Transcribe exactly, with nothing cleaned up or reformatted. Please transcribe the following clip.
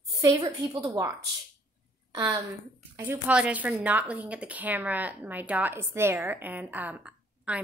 Favorite people to watch. Um, I do apologize for not looking at the camera. My dot is there, and um, I'm